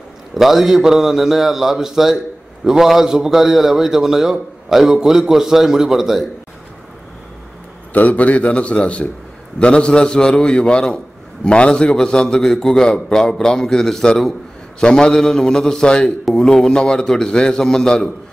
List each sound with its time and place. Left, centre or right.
0.3 s a man's voice: centre
7.9 s a man's voice: left; by 18.1 s centre